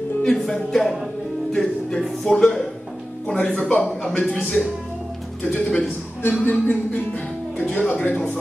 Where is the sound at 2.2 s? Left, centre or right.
Centre.